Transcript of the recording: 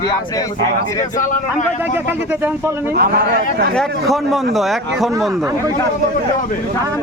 এখন বন্ধ, এখন বন্ধ।